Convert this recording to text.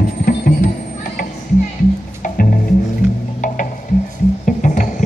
(no speech)